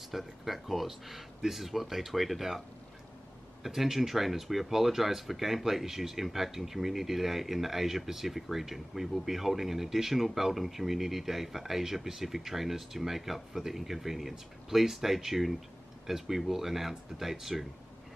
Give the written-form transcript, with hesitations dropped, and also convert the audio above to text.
That caused. This is what they tweeted out. Attention trainers, we apologize for gameplay issues impacting Community Day in the Asia Pacific region. We will be holding an additional Beldum Community Day for Asia Pacific trainers to make up for the inconvenience. Please stay tuned as we will announce the date soon.